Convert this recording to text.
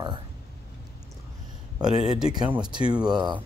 But it did come with two